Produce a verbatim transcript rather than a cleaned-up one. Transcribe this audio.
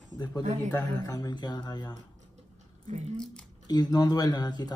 Después de quitárselas también quedan rayadas. Sí. Y no duelen al quitar.